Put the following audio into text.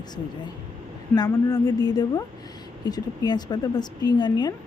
হয়ে যায়। নামানোর আগে দিয়ে দেবো কিছুটা পেঁয়াজ পাতা বা স্প্রিং অনিয়ন।